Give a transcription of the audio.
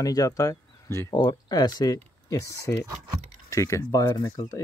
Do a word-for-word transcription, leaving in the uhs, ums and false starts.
पानी जाता है जी। और ऐसे इससे ठीक है बाहर निकलता है।